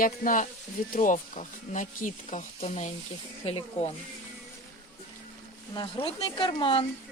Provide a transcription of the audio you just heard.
Як на вітровках, накидках тоненьких хелікон. Нагрудний карман.